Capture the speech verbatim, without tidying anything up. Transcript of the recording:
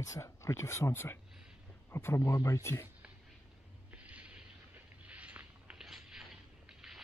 Против солнца. Попробую обойти.